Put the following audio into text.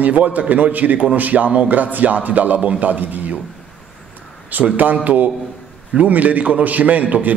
Ogni volta che noi ci riconosciamo graziati dalla bontà di Dio. Soltanto l'umile riconoscimento che